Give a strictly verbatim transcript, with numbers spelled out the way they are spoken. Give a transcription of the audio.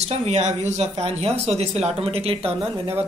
We have used a fan here, so this will automatically turn on whenever.